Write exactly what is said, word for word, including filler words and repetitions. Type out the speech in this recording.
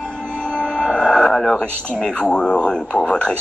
Alors estimez-vous heureux pour votre